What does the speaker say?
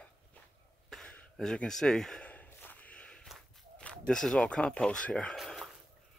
As you can see, this is all compost here.